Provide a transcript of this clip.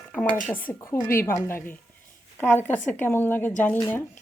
আমার কাছে খুবই ভাল লাগে। কার কাছে কেমন লাগে জানি না।